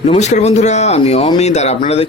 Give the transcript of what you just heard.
নমস্কার বন্ধুরা, আমি অমিত আর আপনারা।